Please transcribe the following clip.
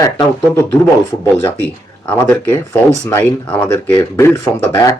একটা অত্যন্ত দুর্বল ফুটবল জাতি। আমাদেরকে ফলস নাইন, আমাদেরকে build from the back.